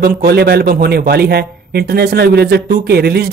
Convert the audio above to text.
Album collab album होने वाली है। इंटरनेशनल विलेजर 2 के रिलीज।